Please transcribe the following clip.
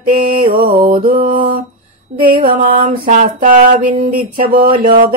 ഓതു. ദൈവമാം ശാസ്താവിന്ദിച്ഛ പോ ലോക.